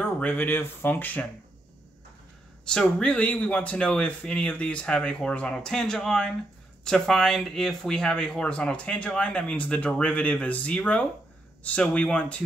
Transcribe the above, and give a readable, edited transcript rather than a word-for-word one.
Derivative function. So really, we want to know if any of these have a horizontal tangent line. To find if we have a horizontal tangent line, that means the derivative is 0. So we want to